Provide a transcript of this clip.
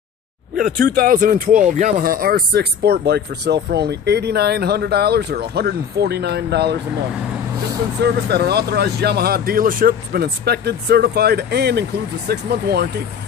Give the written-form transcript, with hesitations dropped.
We got a 2012 Yamaha R6 Sportbike for sale for only $8,900 or $149 a month. It's been serviced at an authorized Yamaha dealership. It's been inspected, certified, and includes a 6-month warranty.